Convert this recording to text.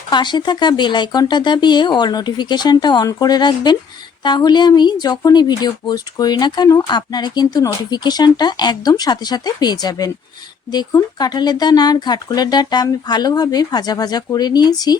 পাশে থাকা বেল আইকনটা দাবিয়ে অল নোটিফিকেশানটা অন করে রাখবেন, তাহলে আমি যখনই ভিডিও পোস্ট করি না কেন আপনারা কিন্তু নোটিফিকেশানটা একদম সাথে সাথে পেয়ে যাবেন। দেখুন, কাঁঠালের দানা আর ঘাটকোলের ডাঁটা আমি ভালোভাবে ভাজা ভাজা করে নিয়েছি।